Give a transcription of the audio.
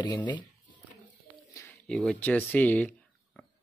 జరిగింది. ఇవి వచ్చేసి.